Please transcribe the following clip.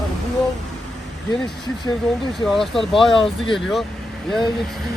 Yani bu yol geniş çift şerit olduğu için araçlar bayağı hızlı geliyor. Yaya geçidinin.